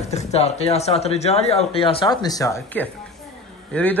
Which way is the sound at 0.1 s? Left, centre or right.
Left.